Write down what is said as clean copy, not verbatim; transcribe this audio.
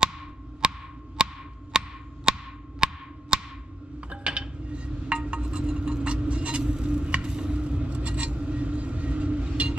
(no speech)